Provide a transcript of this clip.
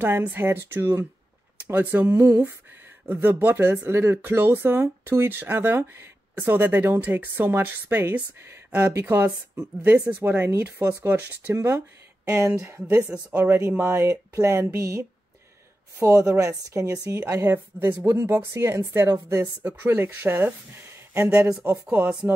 Sometimes had to also move the bottles a little closer to each other so that they don't take so much space, because this is what I need for Scorched Timber, and this is already my plan B for the rest. Can you see? I have this wooden box here instead of this acrylic shelf, and that is of course not